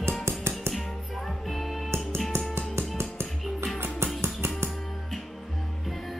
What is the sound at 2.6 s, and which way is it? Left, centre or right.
Music, right.